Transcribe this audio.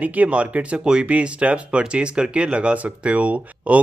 कि मार्केट से कोई भी स्ट्रैप्स परचेज करके लगा सकते हो।